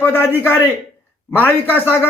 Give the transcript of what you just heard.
पदाधिकारी महाविकास आघाडी.